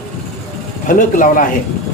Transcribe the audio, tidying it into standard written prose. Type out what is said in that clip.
फलक लावला आहे.